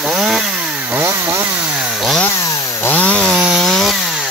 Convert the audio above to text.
(no speech)